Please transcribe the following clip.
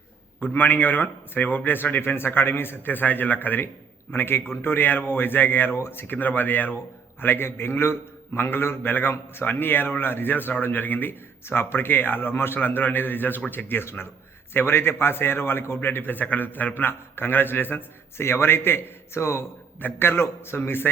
Good morning everyone. Shri Obuleswara defence academy, Sathya Sai జిల్లా, కదిరి. మనకి Guntur ARO, Vizag ARO, Secunderabad ARO, అలాగే Bengaluru, Mangaluru, Belgaum, so అన్ని ఏఆర్ఓల results రావడం జరిగింది. సో అప్పటికే ఆల్మోస్ట్ అందరూ అనేది రిజల్ట్స్ కూడా చెక్ చేస్తున్నారు. సో ఎవరైతే పాస్ అయ్యారో వాళ్ళకి ఓబులేశ్వర డిఫెన్స్ అకాడమీ తరఫున కంగ్రాచులేషన్స్. సో ఎవరైతే సో దగ్గరలో సో మిస్.